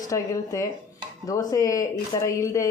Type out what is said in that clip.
ಆಗಿರುತ್ತೆ ದೋಸೆ ಈ ಥರ ಇಲ್ಲದೆ.